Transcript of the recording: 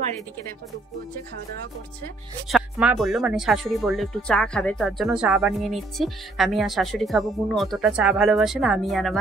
আর এদিকে দেখো ডুকু হচ্ছে খাওয়া দাওয়া করছে। মা বললো, মানে শাশুড়ি বললো একটু চা খাবে, তার জন্য চা বানিয়ে নিচ্ছি। আমি আর শাশুড়ি খাবো, বুনু অতটা চা ভালোবাসে না, আমি আর আমার।